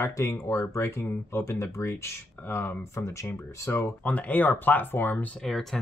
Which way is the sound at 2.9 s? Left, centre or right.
Left.